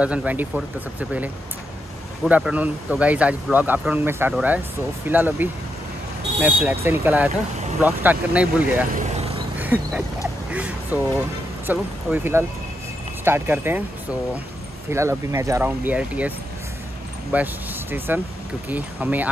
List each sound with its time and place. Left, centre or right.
0.0 s speech: centre
8.9 s vehicle: centre
9.6 s a sound: centre
11.6 s speech: centre
14.9 s speech: centre